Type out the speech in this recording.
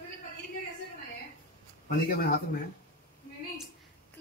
पनीर के कैसे बनाए हैं? पनीर के मैं हाथ में बनाया। नहीं।